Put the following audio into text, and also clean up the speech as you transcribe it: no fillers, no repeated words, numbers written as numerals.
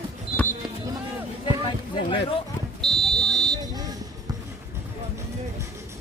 เล่นไปเล่นไปลูก